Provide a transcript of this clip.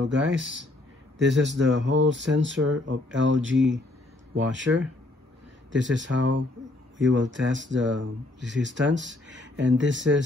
Guys, this is the whole sensor of LG washer. This is how we will test the resistance, and this is